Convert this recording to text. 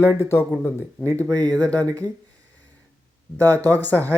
లాంటి తోక ఉంటుంది. నీటిపై ఈదటానికి తోక సహాయం.